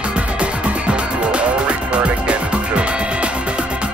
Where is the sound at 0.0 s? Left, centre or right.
Right.